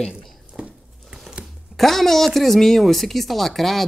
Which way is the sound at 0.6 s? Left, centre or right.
Right.